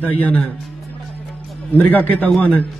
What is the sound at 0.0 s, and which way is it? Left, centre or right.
Speech, left.